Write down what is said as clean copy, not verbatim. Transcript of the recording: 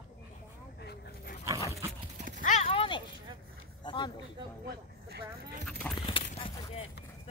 Ah, Amish. Amish. What, the brown bag? I forget.